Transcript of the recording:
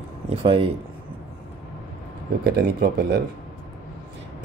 If I look at any propeller,